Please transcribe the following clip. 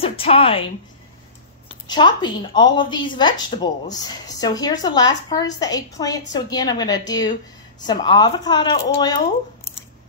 Of time chopping all of these vegetables. So here's the last part is the eggplant. So again, I'm going to do some avocado oil.